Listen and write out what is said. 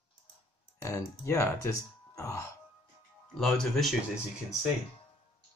And yeah, just loads of issues, as you can see.